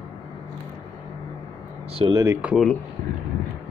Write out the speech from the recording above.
So let it cool.